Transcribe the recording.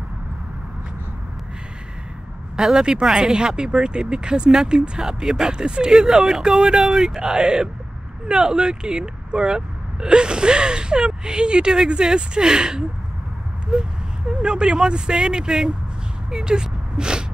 I love you, Brian. Say happy birthday because nothing's happy about this day. Because I would go and I am not looking for a... You do exist. Nobody wants to say anything. You just...